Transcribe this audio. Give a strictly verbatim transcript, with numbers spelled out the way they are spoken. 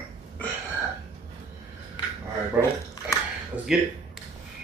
All right, bro. Let's get it.